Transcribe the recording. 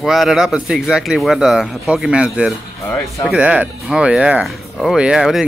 We'll add it up and see exactly what the Pokemans did. All right, look at that. Oh yeah. Oh yeah. What do you think?